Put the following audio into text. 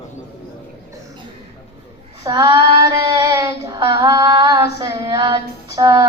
सारे जहां से अच्छा।